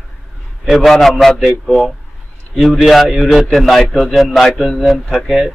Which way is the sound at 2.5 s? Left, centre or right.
Centre.